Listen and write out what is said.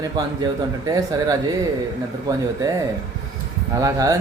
అని చెబుతుంటే సరే రాజీ నిద్రపోని చెబితే అలా కాదని.